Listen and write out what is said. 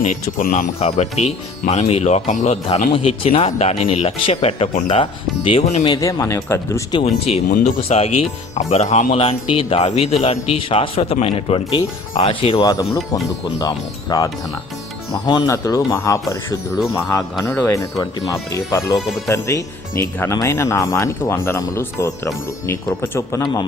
నేర్చుకున్నాము కాబట్టి మనం ఈ లోకంలో ధనము హెచ్చినా దానిని లక్ష్య పెట్టకుండా దేవుని మీదే మన యొక్క దృష్టి ఉంచి ముందుకు సాగి అబ్రహాము లాంటి, దావీదు లాంటి శాశ్వతమైనటువంటి ఆశీర్వాదములు పొందుకుందాము. ప్రార్థన. మహోన్నతుడు, మహాపరిశుద్ధుడు, మహాఘనుడు అయినటువంటి మా ప్రియ పరలోకపు తండ్రి, నీ ఘనమైన నామానికి వందనములు, స్తోత్రములు. నీ కృప చొప్పున మమ్మల్ని